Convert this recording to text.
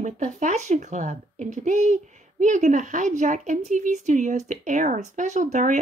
With the Fashion Club, and today we are going to hijack MTV Studios to air our special Daria